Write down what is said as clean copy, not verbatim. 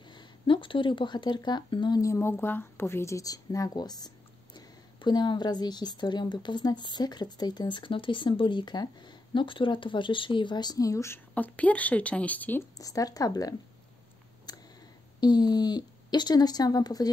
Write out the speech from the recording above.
No, których bohaterka no nie mogła powiedzieć na głos. Płynęłam wraz z jej historią, by poznać sekret tej tęsknoty i symbolikę, no, która towarzyszy jej właśnie już od pierwszej części Startable. I jeszcze jedno chciałam Wam powiedzieć.